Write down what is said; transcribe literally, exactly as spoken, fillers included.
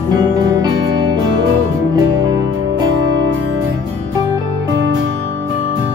Ooh.